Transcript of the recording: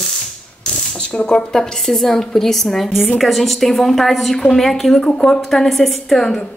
Acho que meu corpo tá precisando por isso, né? Dizem que a gente tem vontade de comer aquilo que o corpo tá necessitando.